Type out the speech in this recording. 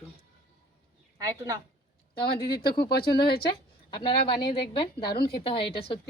আর একটু নাও। তো আমার দিদির তো খুব পছন্দ হয়েছে, আপনারা বানিয়ে দেখবেন, দারুণ খেতে হয় এটা সত্যি।